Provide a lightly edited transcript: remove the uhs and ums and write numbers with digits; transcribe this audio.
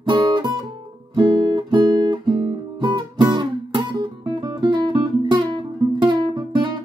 (no speech)